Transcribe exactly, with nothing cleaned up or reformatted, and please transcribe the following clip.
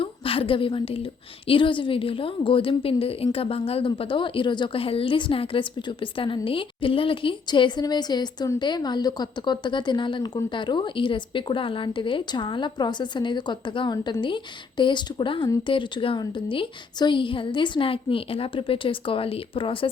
భార్గవి వంటిల్లు. ఈరోజు వీడియోలో గోధుమ పిండి ఇంకా బంగాళదుంపతో ఈరోజు ఒక healthy snack recipe చూపిస్తానండి. పిల్లలకి చేసినవే చేస్తుంటే వాళ్ళు కొత్త కొత్తగా తినాలనుకుంటారు. ఈ రెసిపీ కూడా అలాంటిదే. చాలా ప్రాసెస్ అనేది కొత్తగా ఉంటుంది, టేస్ట్ కూడా అంతే రుచిగా ఉంటుంది. సో ఈ హెల్దీ స్నాక్ని ఎలా ప్రిపేర్ చేసుకోవాలి, ప్రాసెస్.